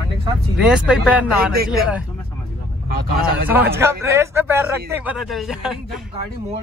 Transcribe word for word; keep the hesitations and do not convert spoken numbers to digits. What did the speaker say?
Race पे ही पैर ना आना चाहिए। तो मैं समझ गया भाई। हाँ कहां समझ समझ गया, रेस पे पैर रखते ही पता चल जाए। जब गाड़ी मोड़।